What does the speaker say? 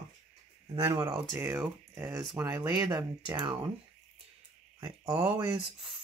And then what I'll do is when I lay them down, I always